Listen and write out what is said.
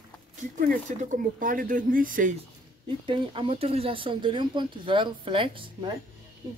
Que é conhecido como Palio 2006. E tem a motorização dele 1.0 Flex, né?